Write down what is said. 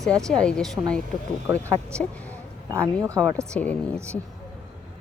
আছি। আর এই যে সোনাই একটু একটু করে খাচ্ছে, আমিও খাওয়াটা সেরে নিয়েছি।